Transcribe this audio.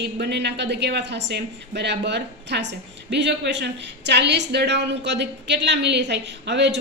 બંનેના કદ કેવા થશે? બરાબર થશે. બીજો ક્વેશ્ચન, 40 દડાઓનું કદ કેટલા મિલી થાય? હવે.